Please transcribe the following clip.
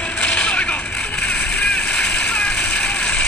誰か。